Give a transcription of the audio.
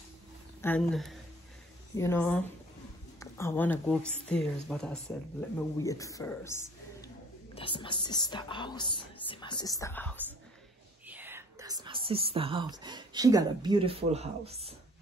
And, you know, I want to go upstairs, but I said, let me wait first. That's my sister house. See my sister house? Yeah, that's my sister house. She got a beautiful house.